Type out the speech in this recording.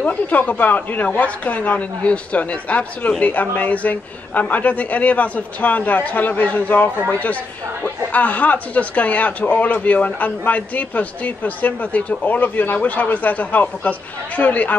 We want to talk about, you know, what's going on in Houston. It's absolutely amazing. I don't think any of us have turned our televisions off, and our hearts are just going out to all of you, and my deepest, deepest sympathy to all of you. And I wish I was there to help, because truly I